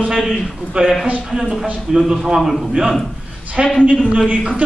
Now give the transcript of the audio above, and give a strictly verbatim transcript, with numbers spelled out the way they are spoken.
사회주의 국가의 팔십팔 년도, 팔십구 년도 상황을 보면 사회통제 능력이 급격